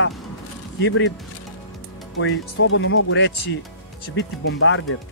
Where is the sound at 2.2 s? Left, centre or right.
Left.